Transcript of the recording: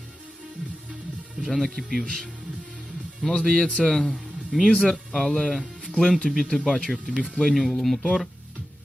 Вже накипівши. Воно здається мізер, але вклин тобі, ти бачив, як тобі вклинювало мотор.